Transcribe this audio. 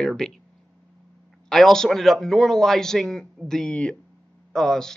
Or B. I also ended up normalizing the